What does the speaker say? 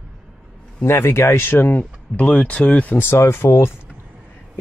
Navigation, Bluetooth and so forth.